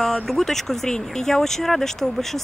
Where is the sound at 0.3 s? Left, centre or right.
Centre.